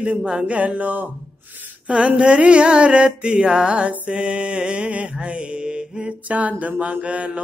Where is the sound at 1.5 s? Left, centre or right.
Right.